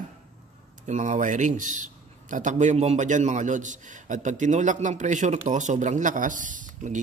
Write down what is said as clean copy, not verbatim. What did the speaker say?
Yung mga wirings. Tatakbo yung bomba dyan, mga lods. At pag tinulak ng pressure to, sobrang lakas,